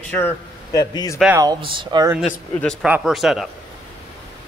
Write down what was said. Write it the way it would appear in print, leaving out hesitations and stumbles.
Sure that these valves are in this proper setup.